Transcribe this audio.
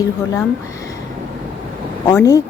হলাম। অনেক।